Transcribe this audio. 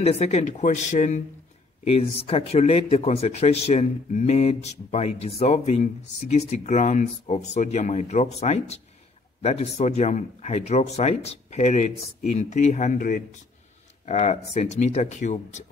The second question is calculate the concentration made by dissolving 60 grams of sodium hydroxide, that is sodium hydroxide pellets, in 300 centimeter cubed.